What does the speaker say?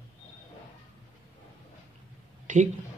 ठीक।